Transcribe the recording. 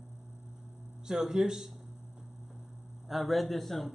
So here's, I read this on